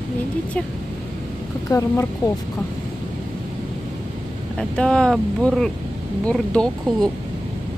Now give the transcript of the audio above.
Видите, какая морковка? Это бурдок.